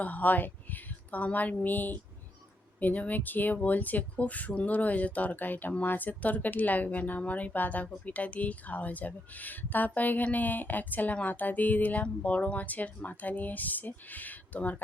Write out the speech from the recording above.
হয়। তো আমার মেয়ে, মেজো মেয়ে খেয়ে বলছে খুব সুন্দর হয়েছে তরকারিটা, মাছের তরকারি লাগবে না, আমার ওই বাঁধাকপিটা দিয়েই খাওয়া হয়ে যাবে। তারপর এখানে এক চেলা মাথা দিয়ে দিলাম, বড় মাছের মাথা নিয়ে এসছে তোমার।